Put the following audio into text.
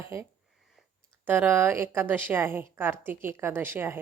आहे. तर एकादशी आहे, कार्तिक एकादशी आहे.